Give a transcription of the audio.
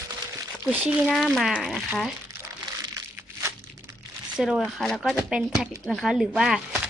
สกุชี่หน้ามานะคะสโลนะคะแล้วก็จะเป็นแท็กนะคะหรือว่า